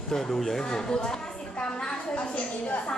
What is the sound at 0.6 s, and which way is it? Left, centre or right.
A woman's voice, left.